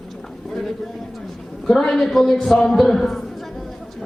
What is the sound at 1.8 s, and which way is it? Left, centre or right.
A man's voice, centre.